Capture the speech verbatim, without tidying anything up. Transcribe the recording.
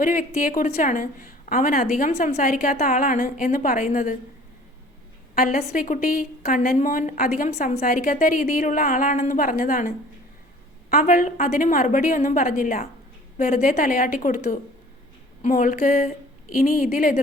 ഒരു വ്യക്തിയെക്കുറിച്ചാണ് അവൻ അധികം സംസാരിക്കാത്ത ആളാണ് എന്ന് പറയുന്നത്. അല്ല ശ്രീകുട്ടി, കണ്ണൻ മോൻ അധികം സംസാരിക്കാത്ത രീതിയിലുള്ള ആളാണെന്ന് പറഞ്ഞതാണ്. അവൾ അതിന് മറുപടിയൊന്നും പറഞ്ഞില്ല. വെറുതെ തലയാട്ടിക്കൊടുത്തു. മോൾക്ക് ഇനി ഇതിലെതിർ.